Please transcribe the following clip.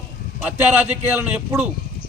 హత్యా రాజకీయాలను ఎప్పుడు